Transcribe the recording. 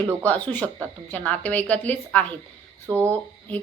लोक असू शकतात, तुमच्या नातेवाईकातलेच आहेत. सो हे.